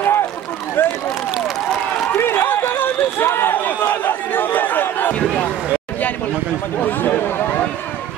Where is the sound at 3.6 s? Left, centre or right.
Left.